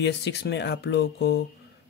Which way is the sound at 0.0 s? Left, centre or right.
Left.